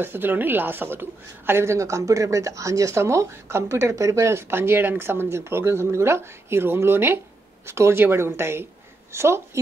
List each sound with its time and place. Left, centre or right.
0.0 s a woman's voice: right